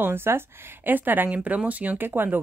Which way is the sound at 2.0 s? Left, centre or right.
Right.